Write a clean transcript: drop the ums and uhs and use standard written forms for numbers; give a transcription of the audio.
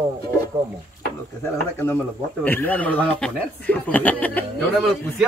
O cómo? Lo que sea, la verdad que no me los bote, porque mira, no me los van a poner. Yo no me los pusieron.